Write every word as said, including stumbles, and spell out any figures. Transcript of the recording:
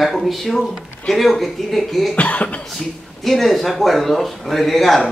La comisión creo que tiene que, si tiene desacuerdos, relegar.